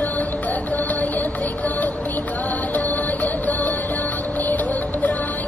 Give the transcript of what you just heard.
कालान्तकाय त्रिकाग्निकालाय कालाग्निरुद्राय।